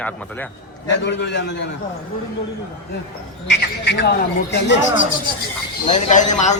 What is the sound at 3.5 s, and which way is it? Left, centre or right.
Speech, left.